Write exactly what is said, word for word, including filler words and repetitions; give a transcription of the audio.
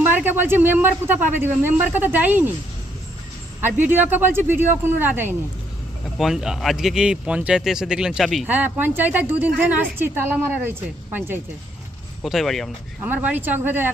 মেম্বারকে বলছি, মেম্বার কোথা পাবে দিবে, মেম্বারকে তো দেয়নি। আর বিডিওকে বলছি, বিডিও কোনো রা দেয়নি। পঞ্চ- আজকে কি পঞ্চায়েতে এসে দেখলেন চাবি? হ্যাঁ, পঞ্চায়েতে দুদিন থেকে আসছি, তালা মারা রয়েছে পঞ্চায়েতে। কোথায় বাড়ি আপনার? আমার বাড়ি চকভেদে।